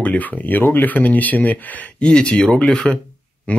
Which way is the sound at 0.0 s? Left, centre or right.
Left.